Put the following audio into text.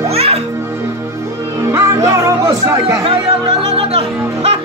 Mandoro Bosaka.